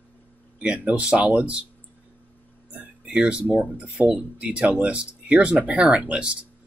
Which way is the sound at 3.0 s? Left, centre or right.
Centre.